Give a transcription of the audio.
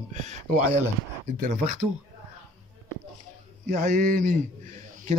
اوعى يلا، انت نفخته يا عيني كده.